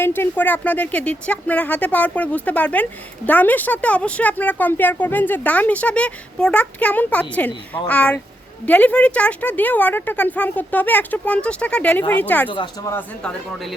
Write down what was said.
Maintain করে আপনাদেরকে দিচ্ছে। আপনারা হাতে পাওয়ার পরে বুঝতে পারবেন। দামের সাথে অবশ্যই আপনারা কম্পেয়ার করবেন যে দাম হিসাবে প্রোডাক্ট কেমন পাচ্ছেন। আর ডেলিভারি চার্জটা দিয়ে অর্ডারটা কনফার্ম করতে হবে, 150 টাকা delivery charge. Customer আছেন তাদের কোনো।